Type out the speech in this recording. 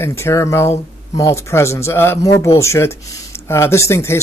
And caramel malt presence. More bullshit. This thing tastes